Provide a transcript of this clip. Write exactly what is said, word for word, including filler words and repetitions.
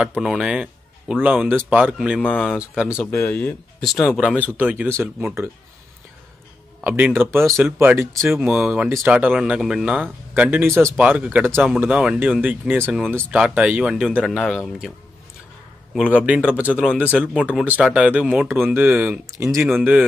Start பண்ணோடனே உள்ளே வந்து ஸ்பார்க் மூலிமா கரண்ட் சப்ளை ஆகி பிஸ்டன் பூராமே சுற்ற வைக்கிது செல்ஃப் மோட்ரு. அப்படின்றப்ப செல்ஃப் அடித்து வண்டி ஸ்டார்ட் ஆகலாம் என்ன கம்ப்ளைண்ட்னா, கண்டினியூஸாக ஸ்பார்க்கு கிடச்சா மட்டும்தான் வண்டி வந்து இக்னேஷன் வந்து ஸ்டார்ட் ஆகி வண்டி வந்து ரன் ஆக ஆரம்பிக்கும் உங்களுக்கு. அப்படின்ற பட்சத்தில் வந்து செல்ஃப் மோட்ரு மட்டும் ஸ்டார்ட் ஆகுது, மோட்ரு வந்து இன்ஜின் வந்து.